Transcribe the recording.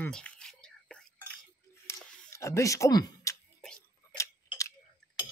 Abis kum.